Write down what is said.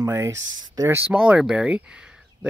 They're a smaller berry.